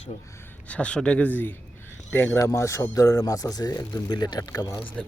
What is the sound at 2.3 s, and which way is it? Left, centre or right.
Speech, left.